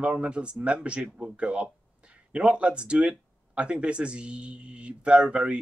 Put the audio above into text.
Environmentalist membership will go up. You know what? Let's do it. I think this is very, very